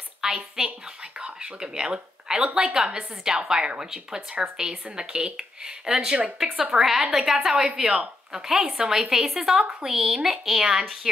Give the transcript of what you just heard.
I think, oh my gosh, look at me. I look like Mrs. Doubtfire when she puts her face in the cake and then she like picks up her head. Like that's how I feel. Okay, so my face is all clean and here